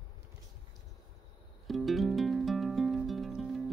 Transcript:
(no speech)